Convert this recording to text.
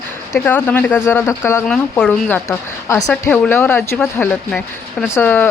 ते काय होतं माहिती का, जरा धक्का लागला ना पडून जातं. असं ठेवल्यावर अजिबात हलत नाही, पण असं.